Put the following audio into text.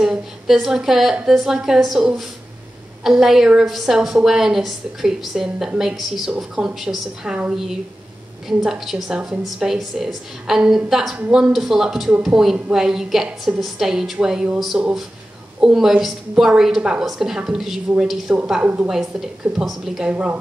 There's like a sort of a layer of self-awareness that creeps in that makes you sort of conscious of how you conduct yourself in spaces. And that's wonderful up to a point where you get to the stage where you're sort of almost worried about what's going to happen because you've already thought about all the ways that it could possibly go wrong.